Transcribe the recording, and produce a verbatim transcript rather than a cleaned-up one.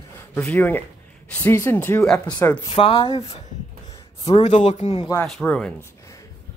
Reviewing Season two, Episode five, Through the Looking Glass Ruins.